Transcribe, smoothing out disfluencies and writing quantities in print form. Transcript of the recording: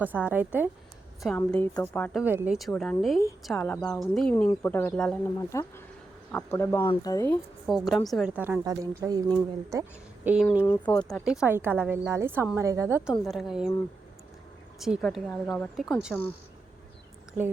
ఒకసారి అయితే ఫ్యామిలీతో పాటు వెళ్ళి చూడండి, చాలా బాగుంది. ఈవినింగ్ పూట వెళ్ళాలన్నమాట, అప్పుడే బాగుంటుంది. ప్రోగ్రామ్స్ పెడతారంట దీంట్లో. ఈవినింగ్ వెళ్తే ఈవినింగ్ 4:30 5కి అలా వెళ్ళాలి. సమ్మరే కదా, తొందరగా ఏం చీకటి కాదు కాబట్టి కొంచెం.